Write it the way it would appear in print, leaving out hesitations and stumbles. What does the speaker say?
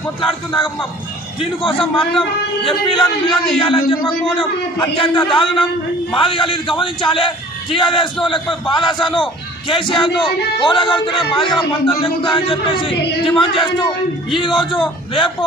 కొట్లాడుతున్న దీనికోసం మాత్రం ఎంపీలను నిలదీయాలని చెప్పకపోవడం అత్యంత దారుణం. మాదిగలు ఇది గమనించాలి. టీఆర్ఎస్ను లేకపోతే బారాసను కేసీఆర్ను ఓడగొడుతూనే మాదిగల పంతం తెగుతాయని చెప్పేసి డిమాండ్ చేస్తూ ఈ రోజు రేపు.